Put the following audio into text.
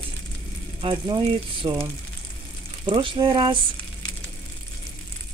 Одно яйцо. В прошлый раз.